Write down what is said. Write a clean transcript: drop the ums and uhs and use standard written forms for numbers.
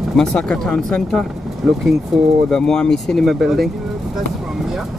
Masaka Town Center, looking for the Mwami Cinema building. That's from here.